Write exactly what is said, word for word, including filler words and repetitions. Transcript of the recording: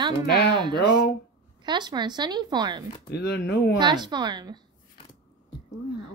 Go down, girl. Castform, Sunny form. These are new ones. Castform. Ooh.